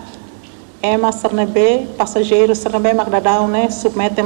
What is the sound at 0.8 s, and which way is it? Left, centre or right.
A woman's voice, centre.